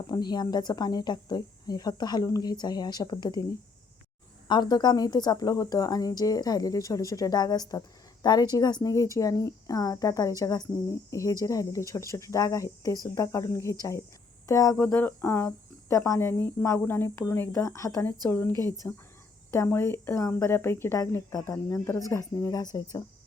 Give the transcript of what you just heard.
आपण हे आंब्याचं पाणी टाकतोय आणि फक्त हलवून घ्यायचं आहे अशा पद्धतीने. अर्धं काम इथेच आपलं होतं आणि जे राहिलेले छोटे छोटे डाग असतात, तारेची घासणी घ्यायची आणि त्या तारेच्या घासणीने हे जे राहिलेले छोटे छोटे डाग आहेत ते सुद्धा काढून घ्यायचे आहेत. त्या अगोदर त्या पाण्याने मागून आणि पुढून एकदा हाताने चोळून घ्यायचं, त्यामुळे बऱ्यापैकी डाग निघतात आणि नंतरच घासणीने घासायचं.